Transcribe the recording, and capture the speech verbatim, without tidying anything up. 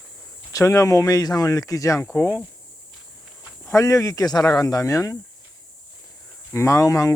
전혀 몸의 이상을 느끼지 않고 활력 있게 살아간다면 마음 한